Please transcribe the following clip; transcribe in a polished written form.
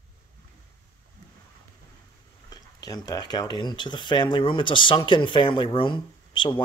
Again, back out into the family room. It's a sunken family room, so